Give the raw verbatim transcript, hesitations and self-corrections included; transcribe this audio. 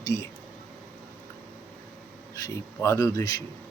দিয়ে সেই পাদদেশে।